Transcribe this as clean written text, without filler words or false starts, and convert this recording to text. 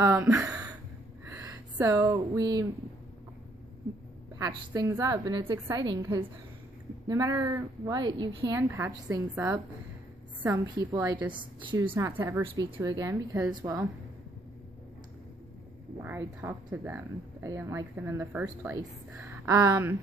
So we patch things up, and it's exciting because no matter what, you can patch things up. Some people I just choose not to ever speak to again because, well, why talk to them? I didn't like them in the first place.